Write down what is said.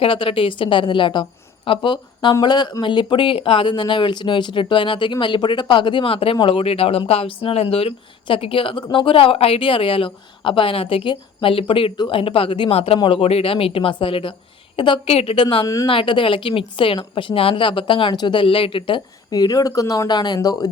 അത്ര ടേസ്റ്റ് ഉണ്ടായിരുന്നില്ല കേട്ടോ. അപ്പോൾ നമ്മൾ മല്ലിപ്പൊടി ആദ്യം തന്നെ വെളിച്ചെണ്ണ ഒഴിച്ചിട്ടിട്ടു. അതിനകത്തേക്ക് മല്ലിപ്പൊടിയുടെ പകുതി മാത്രമേ മുളക് പൊടി ഇടാവുള്ളൂ. നമുക്ക് ആവശ്യത്തിനുള്ള എന്തോരം ചക്കയ്ക്ക് അത് നമുക്കൊരു ഐഡിയ അറിയാമല്ലോ. അപ്പോൾ അതിനകത്തേക്ക് മല്ലിപ്പൊടി ഇട്ടു, അതിന്റെ പകുതി മാത്രം മുളക് പൊടി ഇടുക, മീറ്റ് മസാല ഇടുക. ഇതൊക്കെ ഇട്ടിട്ട് നന്നായിട്ടത് ഇളക്കി മിക്സ് ചെയ്യണം. പക്ഷെ ഞാനൊരു അബദ്ധം കാണിച്ചു, ഇതെല്ലാം ഇട്ടിട്ട് വീഡിയോ എടുക്കുന്നതുകൊണ്ടാണ് എന്തോ.